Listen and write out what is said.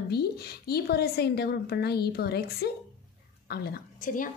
V, e power எக்ஸை integrate பண்ணால் e power X, அவ்வளோதான். சரியா?